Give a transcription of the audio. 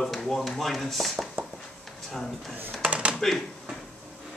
Over 1 minus tan A tan B.